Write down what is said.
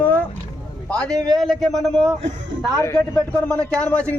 10,000కి మనము టార్గెట్ పెట్టుకొని మనం క్యాన్వాసింగ్.